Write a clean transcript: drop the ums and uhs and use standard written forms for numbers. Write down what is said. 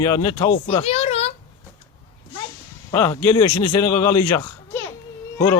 Ya ne tavuk bırak. Seviyorum. Ha geliyor şimdi seni gagalayacak. Kim? Horoz.